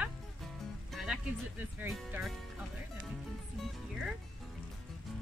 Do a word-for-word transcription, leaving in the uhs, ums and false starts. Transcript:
Uh, that gives it this very dark color that we can see here.